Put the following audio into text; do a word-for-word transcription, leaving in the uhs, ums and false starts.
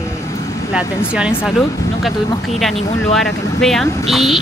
La atención en salud. Nunca tuvimos que ir a ningún lugar a que nos vean. Y